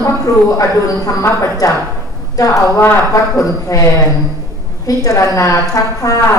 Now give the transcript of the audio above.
พระครูอดุลธรรมประจักษ์เจ้าอาวาสวัดพลแพน พิจารณาชักผ้า